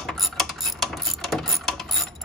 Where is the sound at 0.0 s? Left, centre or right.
Centre.